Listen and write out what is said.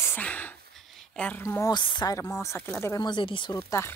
Hermosa, hermosa, que la debemos de disfrutar.